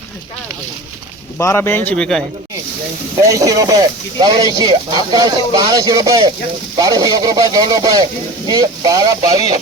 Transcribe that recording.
1282 बिका आहे. 82 रुपये, 84, 1100, 1200 रुपये, 1201 रुपये, 2 रुपये, 12, 22.